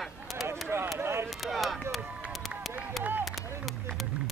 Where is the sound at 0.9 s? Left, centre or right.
Right.